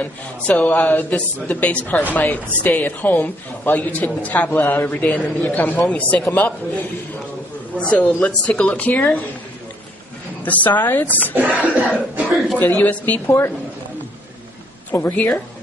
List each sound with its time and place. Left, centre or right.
0.0 s a woman's voice: centre
10.4 s a woman's voice: left
11.6 s music: centre
12.3 s a sound: centre
12.5 s a woman's voice: left
14.9 s a woman's voice: left